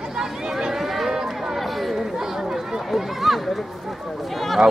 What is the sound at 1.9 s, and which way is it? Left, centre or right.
Chatter, centre.